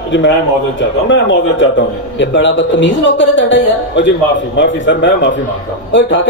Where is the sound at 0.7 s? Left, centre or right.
Left.